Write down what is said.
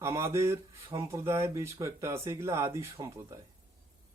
আমাদের সম্প্রদায় বেশ কয়েকটা আছে, এগুলা আদি সম্প্রদায়।